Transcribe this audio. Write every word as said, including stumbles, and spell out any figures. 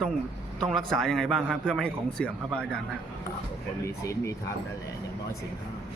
ต้องต้องรักษายังไงบ้างครับเพื่อไม่ให้ของเสื่อมครับพระอาจารย์ฮะ คนมีศีลมีธรรมนั่นแหละอย่างน้อยศีลห้า